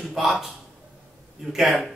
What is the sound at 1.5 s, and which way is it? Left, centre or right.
Speech, centre.